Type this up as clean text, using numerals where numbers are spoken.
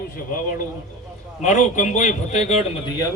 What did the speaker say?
સભાવાળું, મારું કંબોઈ ફતેગઢ મધિયારું.